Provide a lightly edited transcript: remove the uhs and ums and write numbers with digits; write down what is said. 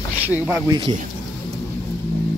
Achei o bagulho aqui.